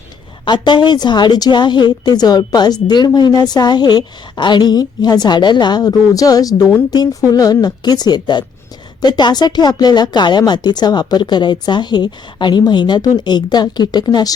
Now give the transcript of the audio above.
आता हे झाड जे आहे ते जवळपास 1.5 महिन्याचं आहे आणि ह्या झाडाला रोजच 2-3 फुलं नक्कीच येतात. तर त्यासाठी आपल्याला काळ्या मातीचा वापर करायचा आहे आणि महिन्यातून एकदा कीटकनाशक.